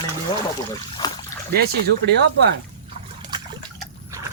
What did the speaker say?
નહીં હો બાપુભાઈ. દેશી ઝૂંપડી હો પણ.